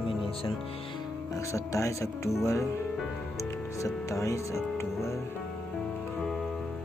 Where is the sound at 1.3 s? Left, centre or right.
Left.